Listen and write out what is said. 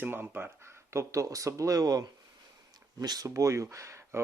Ампер. Тобто особливо між собою.